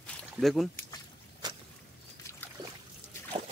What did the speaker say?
দেখুন।